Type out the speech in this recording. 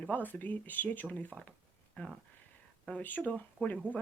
Малювала собі ще чорної фарби. Щодо Колін Гувер.